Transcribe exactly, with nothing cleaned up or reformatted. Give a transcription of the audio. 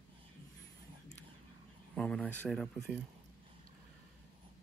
Mom and I stayed up with you.